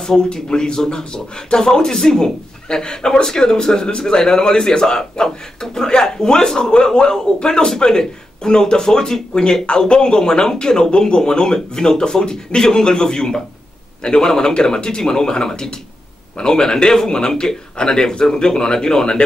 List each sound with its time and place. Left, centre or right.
0.0 s a man's voice: centre